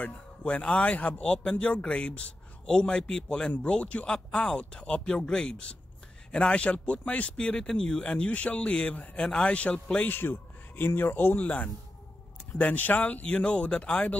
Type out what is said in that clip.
When I have opened your graves, O my people, and brought you up out of your graves. And I shall put my spirit in you, and you shall live, and I shall place you in your own land. Then shall you know that I, the